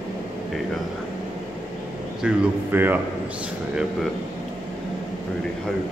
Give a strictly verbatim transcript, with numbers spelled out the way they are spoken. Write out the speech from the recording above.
It, uh, I do love the atmosphere, but really hope.